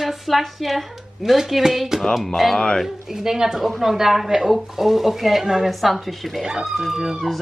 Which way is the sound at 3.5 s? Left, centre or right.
Centre.